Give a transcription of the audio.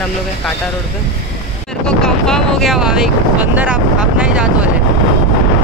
हम लोग हैं कांटा रोड पे। मेरे को कंफर्म हो गया भाई, बंदर आप अपना ही जात वाले।